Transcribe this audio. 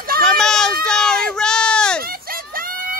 Come on, Zoe, run!